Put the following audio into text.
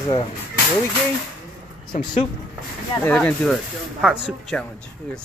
What are we getting? Some soup? Yeah, they're gonna do a hot soup challenge.